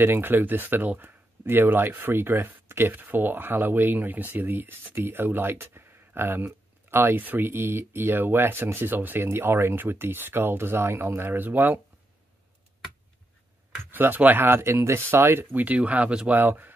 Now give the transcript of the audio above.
Did include this little the Olight free gift for Halloween, where you can see the Olight i3E EOS, and this is obviously in the orange with the skull design on there as well. So that's what I had in this side. We do have as well